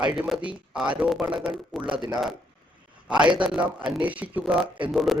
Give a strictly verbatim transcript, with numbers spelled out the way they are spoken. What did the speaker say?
അഴിമതി ആരോപണങ്ങൾ ഉള്ളതിനാൽ ആയതെല്ലാം അന്വേഷിക്കുക എന്നുള്ളൊരു.